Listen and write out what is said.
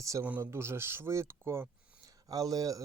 Це воно дуже швидко, але.